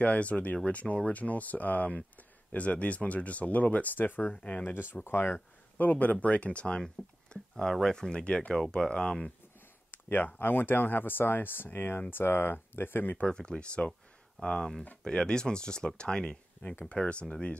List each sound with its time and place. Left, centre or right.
0.0 s speech: left
4.3 s speech: left
4.6 s speech: left
5.3 s speech: left; by 9.3 s centre
9.8 s speech: left
13.2 s speech: centre